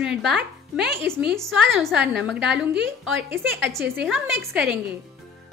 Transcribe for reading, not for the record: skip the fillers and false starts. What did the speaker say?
Minute बाद मैं इसमें स्वाद अनुसार नमक डालूंगी और इसे अच्छे से हम मिक्स करेंगे।